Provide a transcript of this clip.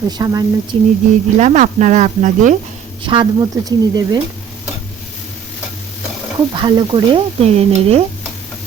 তো সামান্য চিনি দিয়ে দিলাম, আপনারা আপনাদের স্বাদ মতো চিনি দেবেন। খুব ভালো করে নেড়ে নেড়ে।